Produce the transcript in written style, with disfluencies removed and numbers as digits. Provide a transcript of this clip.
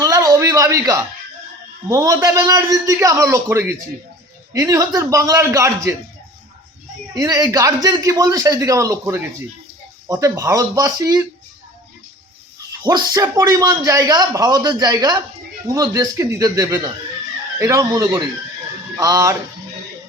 বাংলার অভিভাবিকা মমতা ব্যানার্জির দিকে আমরা লক্ষ্য রেখেছি। ইনি হচ্ছেন বাংলার গার্জেন। ইনি এই গার্জেন কি বলছে সেই দিকে আমরা লক্ষ্য রেখেছি। অতএব ভারতবাসীর সর্ষে পরিমাণ জায়গা, ভারতের জায়গা কোনো দেশকে নিতে দেবে না, এটা আমি মনে করি। আর।